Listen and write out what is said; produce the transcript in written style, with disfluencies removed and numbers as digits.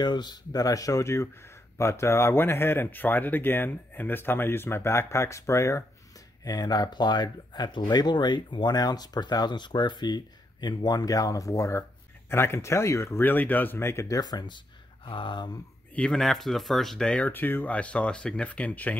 That I showed you, but I went ahead and tried it again, and this time I used my backpack sprayer and I applied at the label rate 1 ounce per 1,000 square feet in 1 gallon of water. And I can tell you it really does make a difference. Even after the first day or two, I saw a significant change.